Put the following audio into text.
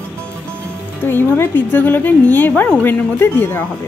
তো এইভাবে পিৎজাগুলোকে নিয়ে এবার ওভেনের মধ্যে দিয়ে দেওয়া হবে।